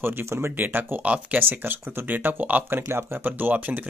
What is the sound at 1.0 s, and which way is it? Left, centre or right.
Speech, right.